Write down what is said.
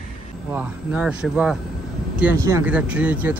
哇，那是把电线给它直接接。